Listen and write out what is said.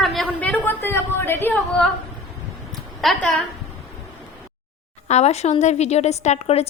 আমি এখন বেরু করতে যাবো, রেডি হব। টাটা। আবার সন্ধ্যায় ভিডিওটা স্টার্ট করেছি।